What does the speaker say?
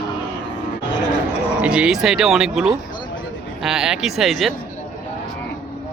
এই যে এই সাইডে অনেকগুলো একই সাইজের।